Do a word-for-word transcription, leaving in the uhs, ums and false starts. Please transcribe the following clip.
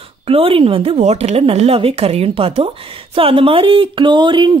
Chlorine வந்து வாட்டரில் நல்லாவே கரையும்னு பார்த்தோம். ஸோ அந்த மாதிரி குளோரின்.